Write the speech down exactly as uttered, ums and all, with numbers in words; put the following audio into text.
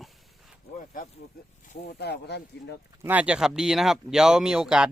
โอ้ยครับ คูต้าพระท่านกินดอก น่าจะขับดีนะครับ เดี๋ยวมีโอกาส